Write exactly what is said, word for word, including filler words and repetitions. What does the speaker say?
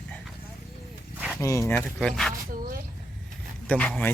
นี่นะทุกคน ต้มหอย.